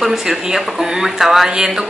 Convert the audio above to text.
Por mi cirugía, por cómo me estaba yendo.